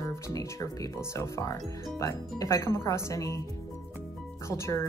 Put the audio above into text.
Nature of people so far. But if I come across any culture